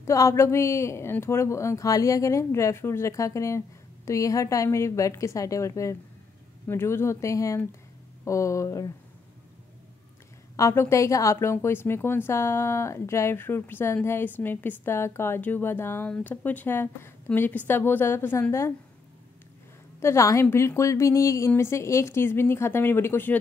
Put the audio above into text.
तो आप लोग भी थोड़े खा लिया करें, ड्राई फ्रूट्स रखा करें। तो ये हर टाइम मेरी बेड के साइड टेबल पर मौजूद होते हैं। और आप लोग बताइएगा आप लोगों को इसमें कौन सा ड्राई फ्रूट पसंद है। इसमें पिस्ता, काजू, बादाम सब कुछ है। तो मुझे पिस्ता बहुत ज़्यादा पसंद है। तो राहें बिल्कुल भी नहीं, इनमें से एक चीज़ भी नहीं खाता। मेरी बड़ी कोशिश।